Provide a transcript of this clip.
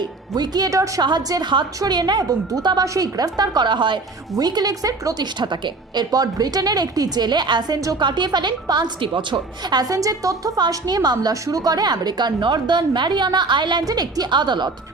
উইকিএডর সাহায্যের হাত সরিয়ে নেয় এবং দূতাবাসেই গ্রেফতার করা হয় উইকিলিক্সের প্রতিষ্ঠাতাকে। এরপর ব্রিটেনের একটি জেলে অ্যাসাঞ্জ কাটিয়ে ফেলেন 5টি বছর। অ্যাসাঞ্জের তথ্য ফাঁস নিয়ে মামলা শুরু করে আমেরিকার নর্দার্ন ম্যারিয়ানা আইল্যান্ডের একটি আদালত।